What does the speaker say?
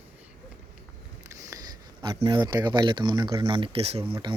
8-9 হাজার টাকা পাইলে তো মনে করেন অনেক কিছু মোটামুটি।